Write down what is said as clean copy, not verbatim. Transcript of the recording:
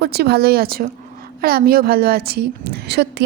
করছি ভালোই আছো, আর আমিও ভালো আছি। সত্যি।